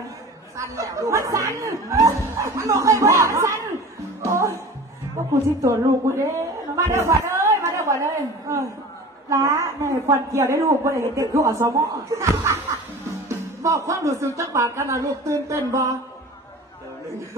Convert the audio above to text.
สั่นแล้วลูก มันสั่น มันบ่เคยพ้อ มันสั่น โอ้ย ว่ากูสิตัวลูกกูเด้ มาเด้อขวัญเอ้ย มาเด้อขวัญเอ้ย เออ ละแม่ฟ้อนเกี่ยวได้ลูก บ่ได้เห็นเด็กลูก อสม. บอกความรู้สึกจักบาทกันนะลูก ตื่นเต้นบ่